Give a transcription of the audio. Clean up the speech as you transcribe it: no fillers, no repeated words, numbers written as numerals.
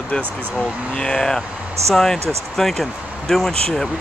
The disc he's holding, yeah. Scientist thinking, doing shit. We